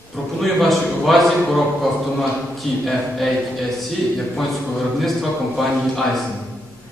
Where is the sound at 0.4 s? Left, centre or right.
Centre.